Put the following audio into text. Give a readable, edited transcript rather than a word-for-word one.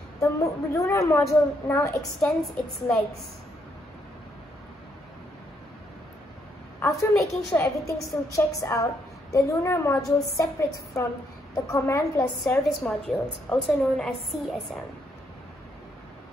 The lunar module now extends its legs. After making sure everything still checks out, the lunar module separates from the Command Plus Service Modules, also known as CSM.